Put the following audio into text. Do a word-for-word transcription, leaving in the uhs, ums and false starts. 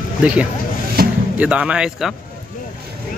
देखिए ये दाना है इसका।